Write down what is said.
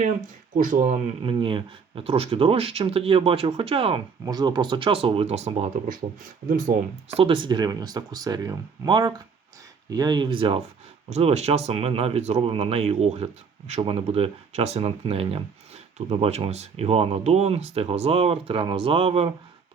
Коштувала мені трошки дорожче, ніж тоді я бачив, хоча, можливо, просто часу відносно багато пройшло. Одним словом, 110 гривень ось таку серію марок. Я її взяв. Можливо, з часом ми навіть зробимо на неї огляд, якщо в мене буде час і натхнення. Тут ми бачимо ось ігуанодон, стегозавр, тиранозавр.